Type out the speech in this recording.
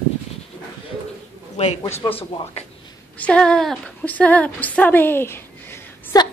Wait, we're supposed to walk. What's up? What's up? What's up, eh? What's up?